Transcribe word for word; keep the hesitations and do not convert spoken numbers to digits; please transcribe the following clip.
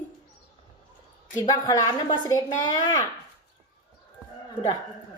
กินบังคลามน้ำบอสเด็จแม่ พูดอะ